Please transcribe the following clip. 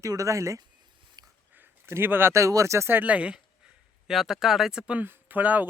तेवढं राहिले. तर ही बघा, आता वरच्या साईडला आहे हे, आता काढायचं पण फळं अवघड.